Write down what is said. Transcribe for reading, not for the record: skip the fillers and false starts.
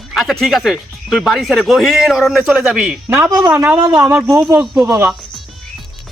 আচ্ছা ঠিক আছে, তুই বাড়ি ছেড়ে গহীন অরণ্যে চলে যাবি। না বাবা, না বাবা, আমার বউ বকবো বাবা।